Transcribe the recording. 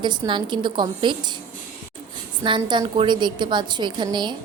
স্নান কিন্তু কমপ্লিট। স্নান টান করে দেখতে পাচ্ছ এখানে।